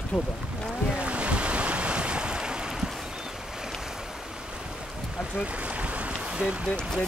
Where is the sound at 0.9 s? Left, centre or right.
Right.